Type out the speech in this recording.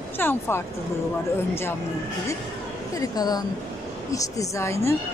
Cam farklılığı var ön camla ilgili. Geri kalan iç dizaynı.